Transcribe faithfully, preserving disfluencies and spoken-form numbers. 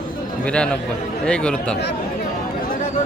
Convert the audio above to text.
বিরানব্বই এই গরুর দাম।